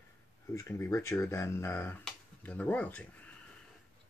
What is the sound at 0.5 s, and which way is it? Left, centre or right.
Speech, centre.